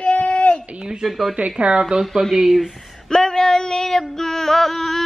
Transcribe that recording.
You should go take care of those boogies. Maybe I need a mom.